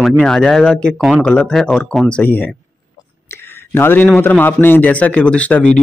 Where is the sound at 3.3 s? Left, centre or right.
Left.